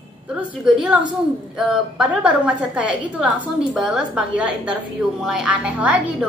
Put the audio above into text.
Terus juga dia langsung, padahal baru ngechat kayak gitu, langsung dibales panggilan interview. Mulai aneh lagi dong.